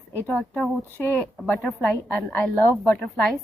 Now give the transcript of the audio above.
এটা একটা হচ্ছে butterfly and I love butterflies.